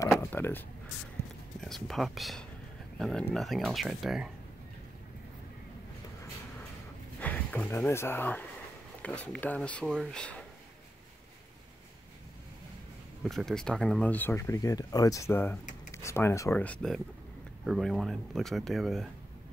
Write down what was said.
I don't know what that is. Yeah, some pops, and then nothing else right there. Going down this aisle, got some dinosaurs. Looks like they're stocking the mosasaurs pretty good. Oh, it's the Spinosaurus that everybody wanted. Looks like they have a